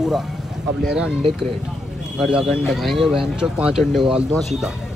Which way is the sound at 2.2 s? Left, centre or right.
Centre.